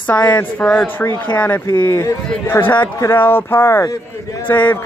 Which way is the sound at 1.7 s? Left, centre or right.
Left.